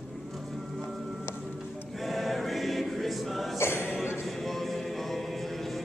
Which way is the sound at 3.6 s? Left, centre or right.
Left.